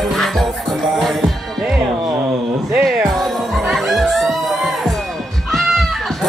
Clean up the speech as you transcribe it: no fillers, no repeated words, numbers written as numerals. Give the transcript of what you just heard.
Damn. Oh, no. Damn.